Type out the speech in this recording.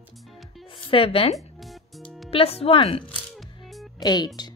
7 plus 1, 8.